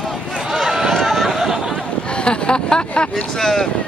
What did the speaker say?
It's